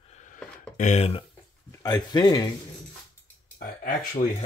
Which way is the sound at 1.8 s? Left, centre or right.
Left.